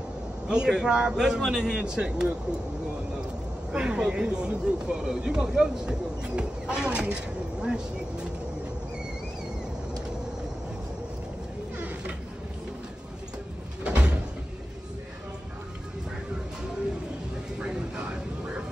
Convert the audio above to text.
Be the problem. Let's run in here and check real quick what's going on. We supposed to be doing a group photo. You gonna, your shit gonna be good. All right, my shit gonna be good.